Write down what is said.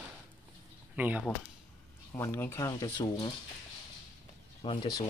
นี่ครับผม มันค่อนข้างจะสูง มันจะสูง